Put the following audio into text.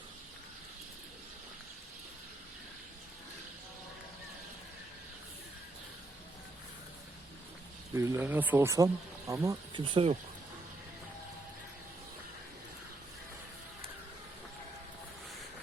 Birilerine sorsam ama kimse yok.